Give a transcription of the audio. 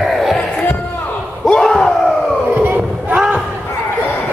Whoa!